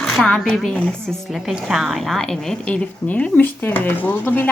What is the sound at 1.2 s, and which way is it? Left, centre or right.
A woman's voice, centre.